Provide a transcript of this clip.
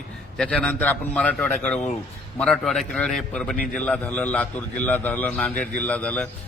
त्याच्यानंतर आपण मराठवाड्याकडे वळू. मराठवाड्याकडे परभणी जिल्हा झालं, लातूर जिल्हा झालं, नांदेड जिल्हा झालं.